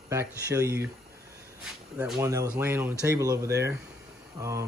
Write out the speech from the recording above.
Back to show you that one that was laying on the table over there.